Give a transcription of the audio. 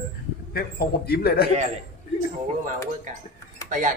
เฮ้ยผมยิ้มเลยนะ แย่เลย โอเวอร์มาโอเวอร์กลับแต่อยาก